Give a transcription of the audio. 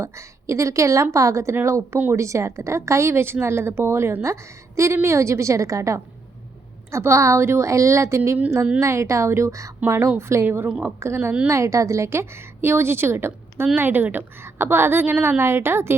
ഇതിലേക്കെല്ലാം പാകത്തിനുള്ള ഉപ്പും കൂടി ചേർത്തിട്ട് കൈ വെച്ച് നല്ലതുപോലെ ഒന്ന് തിരുമ്മി യോജിപ്പിച്ചെടുക്കാം കേട്ടോ. അപ്പോൾ ആ ഒരു എല്ലാത്തിന്റെയും നന്നായിട്ട് ആ ഒരു മണവും ഫ്ലേവറും ഒക്കെ നന്നായിട്ട് അതിലേക്ക് യോജിച്ച് കിട്ടും, നന്നായിട്ട് കിട്ടും. അപ്പോൾ അതിങ്ങനെ നന്നായിട്ട്.